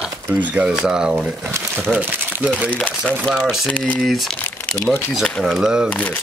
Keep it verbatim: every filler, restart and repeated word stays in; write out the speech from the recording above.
Who's got his eye on it? Look, but you got sunflower seeds. The monkeys are gonna love this.